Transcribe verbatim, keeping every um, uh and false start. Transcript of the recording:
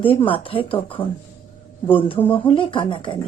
মাথায় তখন, বন্ধু মহলে কানাকানি।